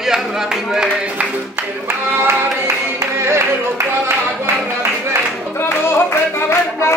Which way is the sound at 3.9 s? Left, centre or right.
Right.